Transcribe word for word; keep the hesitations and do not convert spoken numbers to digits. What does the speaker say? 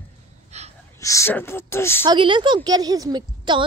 Sure about this? Huggy, let's go get his McDonald's.